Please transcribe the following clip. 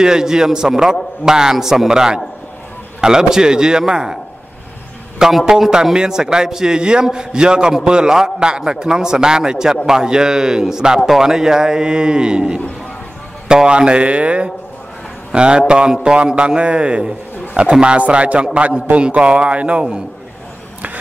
យាមសម្រុកបានសម្រេច។ ឥឡូវព្យាយាមកំពុងតែមានសក្តីព្យាយាមយកអំពើល្អដាក់នៅក្នុងសន្តាននៃចិត្តរបស់យើង។ ស្ដាប់តនេះយាយតនេះហើយតនដឹងទេ អាត្មាស្រែកចង់ដាច់កំពង់កហើយនោះ។